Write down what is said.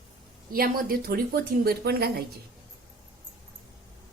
यामध्ये थोडी कोथिंबीर पण घालायची.